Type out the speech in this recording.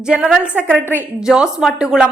General secretary Jose Vattukulam.